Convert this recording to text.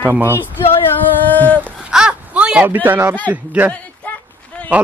Tamam. İstiyorum. Ah, Al bir tane abisi gel. Al.